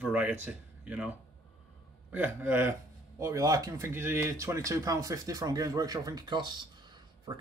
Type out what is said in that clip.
Variety, you know. But yeah, hope you like him. I think he's £22.50 from Games Workshop, I think it costs for a